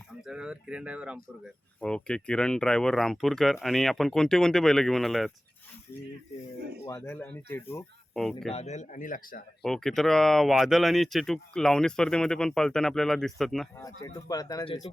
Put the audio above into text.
आमचा ड्रायव्हर किरण driver Rampurkar. Okay, किरण driver Rampurkar. आणि आपण कोणते कोणते बैल घेऊन आले आहेत? वादल आणि चेटूक. बादल आणि लक्षा. ओके, तर वादल आणि चेटूक लावणी स्पर्धेमध्ये पण पळताना आपल्याला दिसतात ना? हा, चेटूक पळताना.